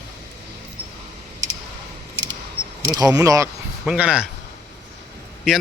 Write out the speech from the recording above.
หมุนเข้าหมุนออกมึงกันนะ